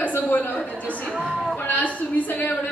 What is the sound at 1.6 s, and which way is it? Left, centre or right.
Speech, left.